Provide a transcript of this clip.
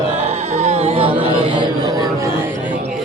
এবং।